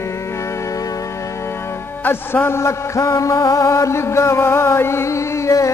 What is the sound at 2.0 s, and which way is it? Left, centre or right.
Music, left.